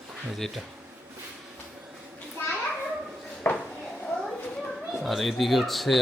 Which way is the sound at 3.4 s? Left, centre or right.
Left.